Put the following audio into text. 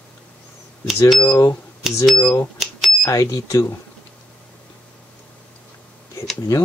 00 ID2. Hit menu.